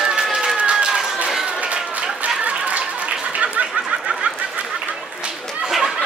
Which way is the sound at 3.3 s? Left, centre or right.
Right.